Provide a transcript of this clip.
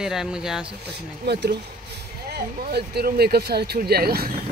दे रहा है मुझे आंसू पोंछने। मत रो मत रो, मेकअप सारा छूट जाएगा।